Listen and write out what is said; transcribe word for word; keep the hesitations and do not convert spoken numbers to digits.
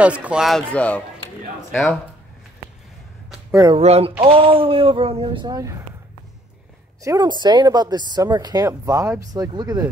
Those clouds though. Now, we're gonna run all the way over on the other side. See what I'm saying about this summer camp vibes? Like, look at this.